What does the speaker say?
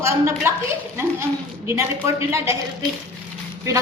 Ang na-block eh. Ang gina-report nila dahil.